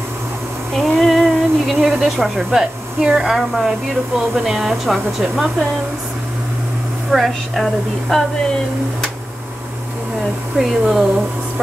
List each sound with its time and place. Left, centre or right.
0.7 s a sound: centre
3.0 s speech: centre
3.3 s a woman's voice: centre
7.1 s a woman's voice: centre
10.6 s a woman's voice: centre